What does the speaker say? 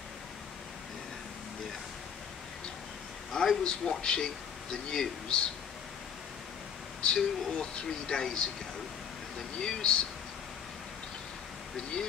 Yeah. I was watching the news 2 or 3 days ago, and the news